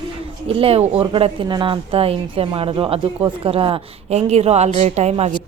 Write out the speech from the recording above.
ಇಲ್ಲೇ ಹೊರ್ಗಡೆ ತಿನ್ನೋಣ ಅಂತ ಹಿಂಸೆ ಮಾಡಿದ್ರು. ಅದಕ್ಕೋಸ್ಕರ ಹೆಂಗಿದ್ರು ಆಲ್ರೆಡಿ ಟೈಮ್ ಆಗಿತ್ತು.